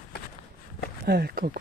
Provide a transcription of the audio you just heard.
Ecco.